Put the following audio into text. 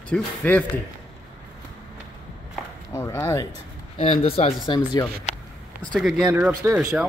250. All right. And this side's the same as the other. Let's take a gander upstairs, shall